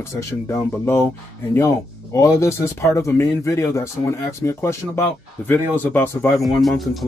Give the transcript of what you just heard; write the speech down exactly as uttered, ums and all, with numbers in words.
Section down below. And yo, all of this is part of the main video that someone asked me a question about. The video is about surviving one month in Colombia.